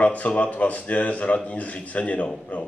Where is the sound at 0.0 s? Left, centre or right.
Left.